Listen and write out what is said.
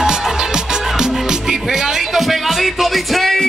Y pegadito, pegadito, DJ.